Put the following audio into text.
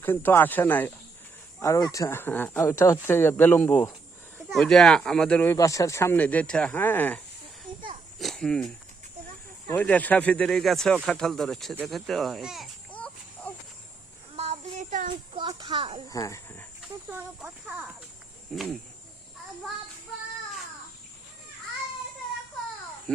কিন্তু আসে নাই। আর ওইটা, হ্যাঁ, ওইটা হচ্ছে বেলম্বু, ওই যে আমাদের ওই বাসার সামনে যেটা, হ্যাঁ, ওই যে সাফিদের এই গাছেও কাঁঠাল ধরেছে, দেখেছো? হ্যাঁ হ্যাঁ। হুম।